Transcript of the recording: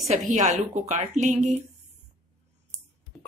सभी आलू को काट लेंगे।